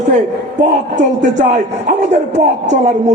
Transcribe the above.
পথ চলতে চাই। আমাদের পথ চলার মূল।